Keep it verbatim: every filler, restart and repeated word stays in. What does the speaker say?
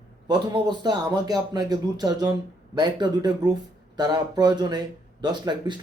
প্রথম অবস্থা আমাকে আপনাকে দু চারজন বা একটা দুইটা গ্রুপ তারা প্রয়োজনে দশ লাখ বিশ।